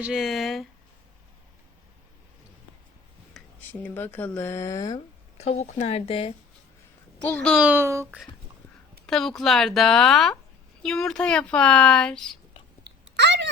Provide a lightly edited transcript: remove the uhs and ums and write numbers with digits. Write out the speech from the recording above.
Şimdi bakalım. Tavuk nerede? Bulduk. Tavuklar da yumurta yapar.